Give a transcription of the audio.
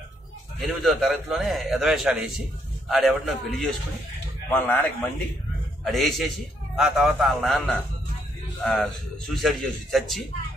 8వ తరగతిలోనే ఎదవేషాలు వేసి ఆడెవడినో పెళ్లి చేసుకుని వాళ్ళ నాన్నకి మండి ఆడేసేసి ఆ తర్వాత వాళ్ళ నాన్న సూసైడ్ చేసి చచ్చి.